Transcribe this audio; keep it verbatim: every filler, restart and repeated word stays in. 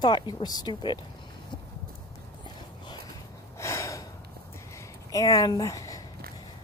Thought you were stupid. And